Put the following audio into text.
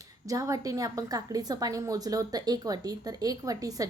ज्या वाटीने आपण काकडीचं पाणी मोजलं होतं एक वाटी, तर एक वाटीसाठी.